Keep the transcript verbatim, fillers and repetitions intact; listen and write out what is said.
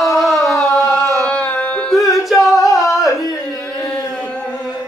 बेचारी।